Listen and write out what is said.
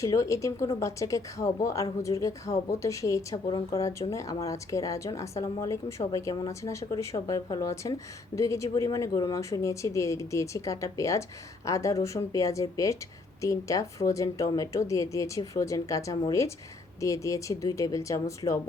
ছিল এতিম কোনো বাচ্চাকে খাওয়াবো আর হুজুরকে খাওয়াবো, তো সেই ইচ্ছা পূরণ করার জন্য আমার আজকের আয়োজন। আসসালামু আলাইকুম, সবাই কেমন আছেন? আশা করি সবাই ভালো আছেন। 2 কেজি পরিমাণে গরু মাংস নিয়েছি, দিয়ে দিয়েছি কাটা পেঁয়াজ, আদা রসুন পেঁয়াজের পেস্ট, 3টা ফ্রোজেন টমেটো দিয়ে দিয়েছি, ফ্রোজেন কাঁচামরিচ দিয়ে দিয়েছি, 2 টেবিল চামচ লবণ।